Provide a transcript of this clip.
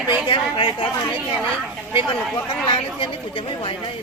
ไปแค่ไปก็เท่านี้แค่นี้ เป็นคนหลวงพ่อข้างล่างนี่แค่นี้กูจะไม่ไหวเลย